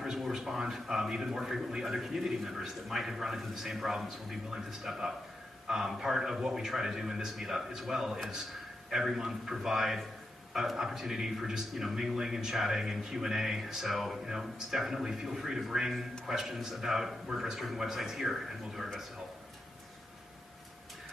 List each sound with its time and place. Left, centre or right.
0.0 s a man's voice: centre